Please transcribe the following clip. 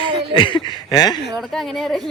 നിങ്ങളോടൊക്കെ അങ്ങനെ.